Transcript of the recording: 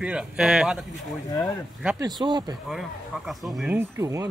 É. Aqui de coisa. Já pensou, rapaz? Olha, fracassou mesmo. Muito.